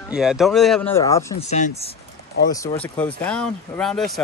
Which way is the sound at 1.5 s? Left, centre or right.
Left.